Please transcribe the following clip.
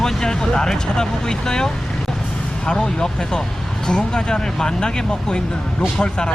뭔지 알고 나를 쳐다보고 있어요? 바로 옆에서 구름과자를 맛나게 먹고 있는 로컬 사람.